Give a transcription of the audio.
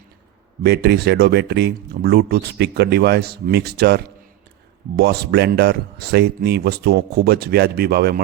Battery, shadow battery, Bluetooth speaker device, mixer, Bosch blender સહિતની વસ્તુઓ ખૂબ જ વ્યાજબી ભાવે મળે.